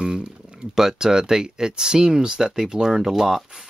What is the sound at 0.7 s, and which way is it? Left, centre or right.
Speech, centre.